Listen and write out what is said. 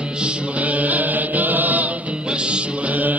الشهداء، الشهداء.